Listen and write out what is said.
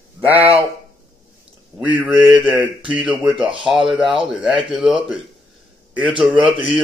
Now, we read that Peter went to hollering out and acted up and interrupted. He